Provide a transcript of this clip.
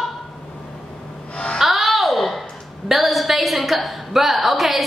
Oh! Bella's face and bruh, okay,